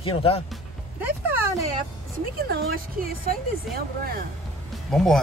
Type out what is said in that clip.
Aqui, não tá? Deve estar, né? Se bem que não, acho que só em dezembro, né? Vambora.